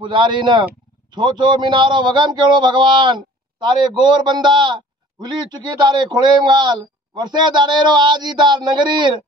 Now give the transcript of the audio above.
पुजारीन छो छो मिनारो वगम केळो भगवान, तारे गोर बंदा भुली चुकी तारे खोळेम घाल। वर्षे दाड़ेरो आज ई तार नगरीर।